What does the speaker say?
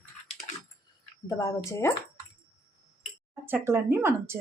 ఎంత బాగా వచ్చాయో చెక్కలన్నీ మనం.